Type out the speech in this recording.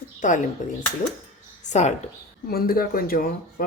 తాలింపు దినుసులు, సాల్ట్. ముందుగా కొంచెం.